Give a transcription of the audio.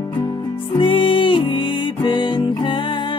Sleep in